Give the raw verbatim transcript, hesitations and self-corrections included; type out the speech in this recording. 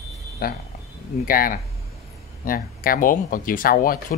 Đó, K nè nha, K bốn, còn chiều sâu á, số.